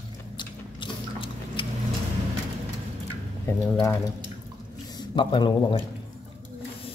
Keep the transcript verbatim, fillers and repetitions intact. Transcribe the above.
Thì nó ra nữa. Bóc ăn luôn các bạn ơi.